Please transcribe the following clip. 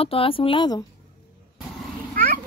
Todo hacia un lado.